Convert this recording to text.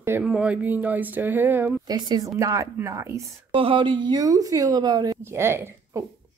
It might be nice to him. This is not nice. Well, how do you feel about it? Good. Oh.